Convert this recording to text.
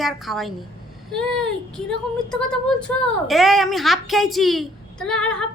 আর খাওয়াইনি। এই কিরকম মিথ্যা কথা বলছো? এই আমি হাফ খেয়েছি। তাহলে আর হাফ।